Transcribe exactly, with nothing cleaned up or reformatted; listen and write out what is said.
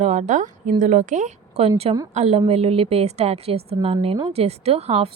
తర్వాత ఇందులోకి కొంచెం అల్లం వెల్లుల్లి పేస్ట్ యాడ్ చేస్తున్నాను నేను, జస్ట్ హాఫ్.